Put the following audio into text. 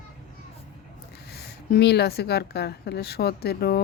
মিল আছে কার কার? তাহলে 17।